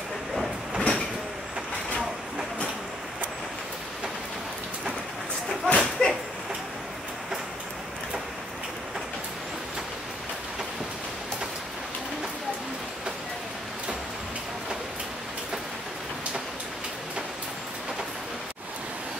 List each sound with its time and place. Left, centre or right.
0.7 s train: centre
2.0 s vehicle: centre
5.7 s a sound: centre